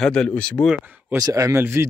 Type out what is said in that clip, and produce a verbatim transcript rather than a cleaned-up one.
هذا الأسبوع، وسأعمل فيديو.